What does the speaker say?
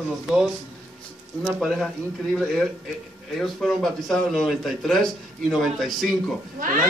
Los dos, una pareja increíble. Ellos fueron bautizados en 93 y 95. El